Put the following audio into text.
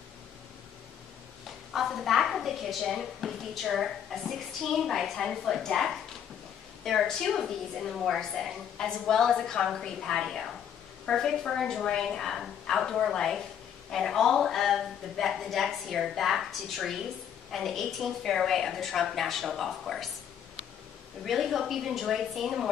Off of the back of the kitchen, we feature a 16 by 10 foot deck. There are two of these in the Morrison, as well as a concrete patio. Perfect for enjoying outdoor life, and all of the decks here back to trees and the 18th fairway of the Trump National Golf Course. We really hope you've enjoyed seeing the Morrison.